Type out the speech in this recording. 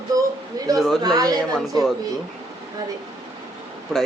ఇన్ని రోజులు అయ్యి ఏమనుకోవద్దు. అది. ఇప్పుడు.